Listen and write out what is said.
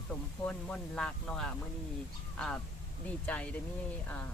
สมพลม่นลักเนาะค่ะมื้อนี้ ดีใจได้มี